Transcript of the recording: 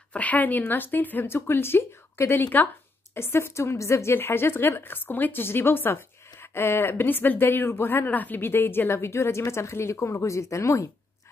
فرحانين ناشطين، فهمتوا كل شيء، وكذلك استفدتوا من بزاف ديال الحاجات، غير خصكم غير التجربة وصافي. بالنسبة للدليل والبرهان راه في البداية ديال la vidéo، راه ديما تنخلي لكم ال résultat. المهم.